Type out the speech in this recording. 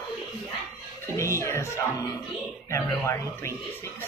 Today is February 26.